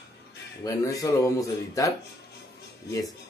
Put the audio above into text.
Bueno, eso lo vamos a editar. Y es.